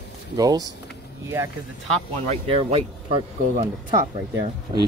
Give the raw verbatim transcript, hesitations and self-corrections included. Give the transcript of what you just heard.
Goes? Yeah, because the top one right there, white part goes on the top right there. Are you